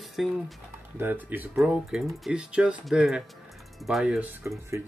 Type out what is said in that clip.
Thing that is broken is just the BIOS.